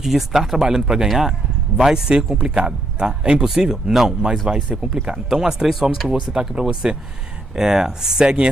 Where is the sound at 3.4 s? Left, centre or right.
Centre.